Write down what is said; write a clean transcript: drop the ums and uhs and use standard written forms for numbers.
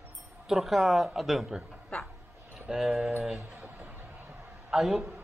Trocar a damper. Tá. Aí eu.